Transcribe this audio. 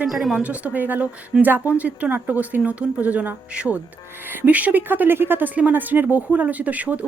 সেন্টারে মঞ্চস্থ হয়ে গেল যাপন চিত্র নাট্যগোষ্ঠীর নতুন প্রযোজনা শোধ। বিশ্ববিখ্যাত লেখিকা তসলিমা নাসরিনের বহুল আলোচিত শোধ।